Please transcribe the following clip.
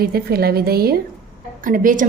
રીતે ફેલાવી દઈએ અને 2 ચમચી.